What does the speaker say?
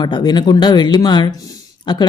వినకుండా వెళ్ళి అక్కడ.